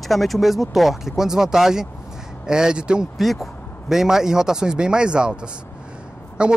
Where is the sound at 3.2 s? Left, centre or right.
Centre.